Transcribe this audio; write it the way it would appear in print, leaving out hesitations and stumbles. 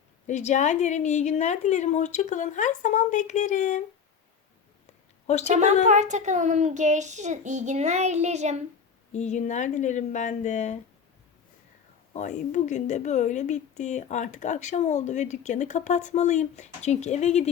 Rica ederim. İyi günler dilerim. Hoşça kalın. Her zaman beklerim. Hoşça Tamam kalın. Portakal Hanım, görüşürüz. İyi günler dilerim. İyi günler dilerim ben de. Ay bugün de böyle bitti. Artık akşam oldu ve dükkanı kapatmalıyım. Çünkü eve gideceğim.